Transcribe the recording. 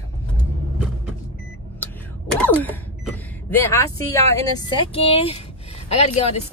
Woo. Then I see y'all in a second. I gotta get all this.